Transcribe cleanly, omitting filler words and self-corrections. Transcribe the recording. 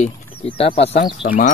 Kita pasang sama.